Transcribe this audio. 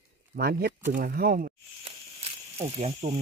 หมานเห็ดผึ้งละเฮา โอ้ เหลืองตุ่ม